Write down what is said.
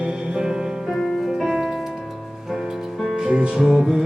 그 좁은.